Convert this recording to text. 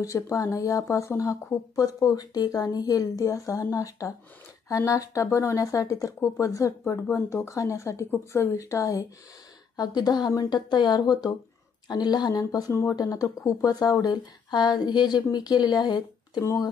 पानं यापासून हा खूपच पौष्टिक आणि हेल्दी असा हा नाश्ता. हा नाश्ता बनवण्यासाठी तर खूपच झटपट बनतो, खाण्यासाठी खूप चविष्ट आहे. अगदी 10 मिनिटात तयार होतो आणि लहानांपासून मोठ्यांना तर खूपच आवडेल. हे जे मी केलेले आहेत ते.